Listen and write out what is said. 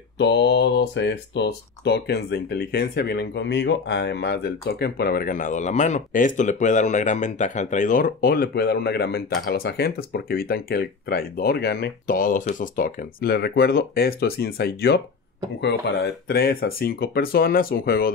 Todos estos tokens de inteligencia vienen conmigo, además del token por haber ganado la mano. Esto le puede dar una gran ventaja al traidor o le puede dar una gran ventaja a los agentes porque evitan que el traidor gane todos esos tokens. Les recuerdo, esto es Inside Job, un juego para de 3 a 5 personas, un juego.